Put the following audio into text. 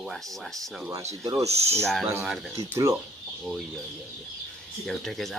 Was. Diwasi terus. Enggak, Pas didelok. Oh iya. Ya udah, guys.